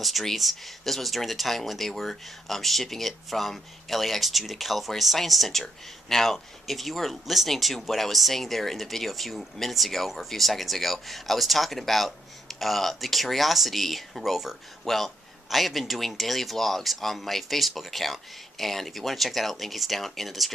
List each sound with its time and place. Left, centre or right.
0.0 s speech: centre